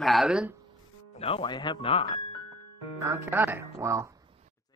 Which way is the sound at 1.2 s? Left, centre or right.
Left.